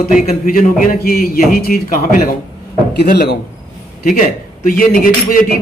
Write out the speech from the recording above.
तो ये कंफ्यूजन हो गया ना कि यही चीज कहाँ पे लगाऊं, किधर लगाऊं, ठीक है। तो ये निगेटिव पॉजिटिव।